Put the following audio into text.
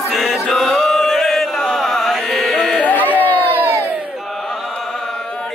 से जोड़ लाए।